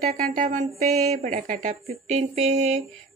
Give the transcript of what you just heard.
छोटा कांटा 1 पे है, बड़ा कांटा 15 पे है।